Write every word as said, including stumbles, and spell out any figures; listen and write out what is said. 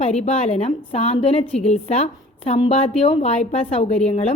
പരിപാലനം, സാന്ത്വന ചികിത്സ, സമ്പാദ്യവും വായ്പാ സൗകര്യങ്ങളും.